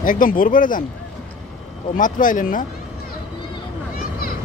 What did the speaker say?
একদম ভোর ভোরে যান? ও মাত্র আইলেন না?